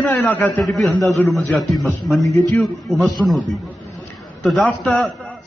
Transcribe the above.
علاقہ تیٹی بھی ہندا ظلم و زیادتی مننگ ٹی ءُ و مسنو بھی۔ تو دافتا۔